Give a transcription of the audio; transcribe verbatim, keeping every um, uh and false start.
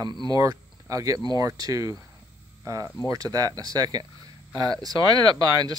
Um, more, I'll get more to, uh, more to that in a second. Uh, so I ended up buying just